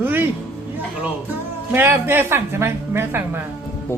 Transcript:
เฮ้ย แม่สั่งใช่ไหมแม่สั่งมา